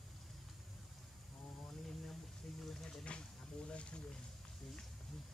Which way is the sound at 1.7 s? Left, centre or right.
Centre.